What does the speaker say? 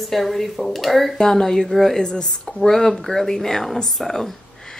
Got ready for work. Y'all know your girl is a scrub girly now, so.